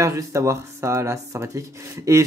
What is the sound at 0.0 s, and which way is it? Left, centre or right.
Speech, right.